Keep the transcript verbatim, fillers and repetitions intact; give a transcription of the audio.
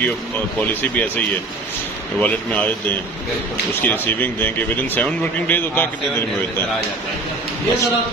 Policy भी ऐसे ही है, वॉलेट में आए दें, उसकी रिसीविंग दें कि with in seven working days होता है, कितने दिन में होता है? आ जाता है।